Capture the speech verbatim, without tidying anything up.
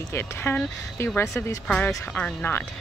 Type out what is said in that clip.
Get ten. The rest of these products are not.